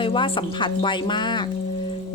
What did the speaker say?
ว่าสัมผัสไวมาก